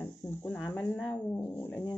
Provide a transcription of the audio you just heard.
نكون عملنا ولقينا.